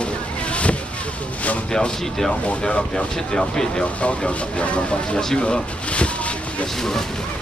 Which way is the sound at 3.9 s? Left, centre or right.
Left.